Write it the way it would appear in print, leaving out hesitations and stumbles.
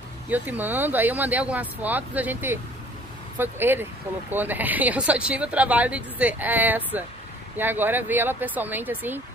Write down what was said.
E eu te mando. Aí eu mandei algumas fotos, a gente... Foi, ele colocou, né? E eu só tive o trabalho de dizer, é essa. E agora ver ela pessoalmente, assim.